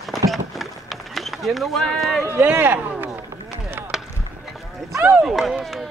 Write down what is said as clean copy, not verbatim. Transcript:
Get in the way! Yeah!